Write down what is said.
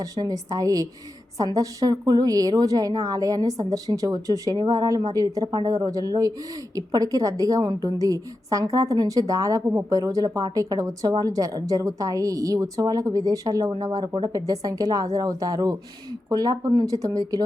దర్శనమిస్తాయి. సందర్శకులు ఏ రోజు అయినా ఆలయాన్ని సందర్శించవచ్చు. శనివారాలు మరియు ఇతర పండుగ రోజుల్లో ఇప్పటికీ రద్దీగా ఉంటుంది. సంక్రాంతి నుంచి దాదాపు 30 రోజుల పాటు ఇక్కడ ఉత్సవాలు జరుగుతాయి. ఈ ఉత్సవాలకు విదేశాల్లో ఉన్నవారు కూడా పెద్ద సంఖ్యలో హాజరవుతారు. కొల్లాపూర్ నుంచి 9 కిలో.